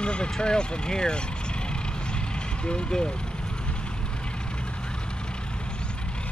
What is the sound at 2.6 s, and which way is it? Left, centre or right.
Speech, left.